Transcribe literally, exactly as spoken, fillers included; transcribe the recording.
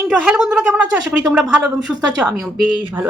Hello বন্ধুরা, কেমন আছো? আশা করি তোমরা ভালো এবং সুস্থ আছো। আমিও বেশ ভালো।